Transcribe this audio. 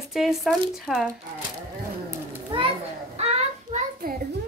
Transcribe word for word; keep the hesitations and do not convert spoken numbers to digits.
Dear Santa. Where's our present?